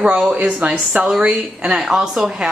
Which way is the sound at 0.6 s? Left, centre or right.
Right.